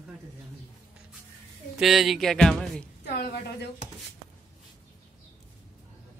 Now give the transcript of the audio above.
तेजा जी क्या काम है अभी? चावल बांटो जाओ।